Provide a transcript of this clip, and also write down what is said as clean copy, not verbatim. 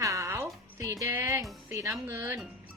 าว สีแดง สีน้ำเงิน